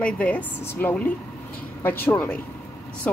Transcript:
Like this, slowly but surely. So.